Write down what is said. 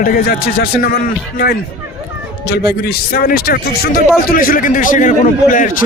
যাচ্ছে jersey number 9 Jalpaiguri 7 star, খুব সুন্দর বল তুলেছিল কিন্তু সেখানে কোনো প্লেয়ার ছিল।